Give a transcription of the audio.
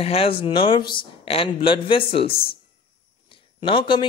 Has nerves and blood vessels. Now coming